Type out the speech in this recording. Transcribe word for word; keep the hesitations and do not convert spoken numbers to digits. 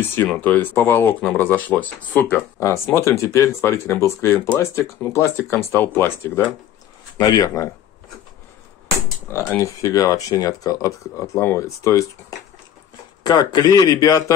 Древесину, то есть по волокнам разошлось. Супер. А, смотрим теперь, сварителем был склеен пластик. Ну, пластиком стал пластик, да? Наверное. А нифига вообще не отка- от, отламывается. То есть, как клей, ребята.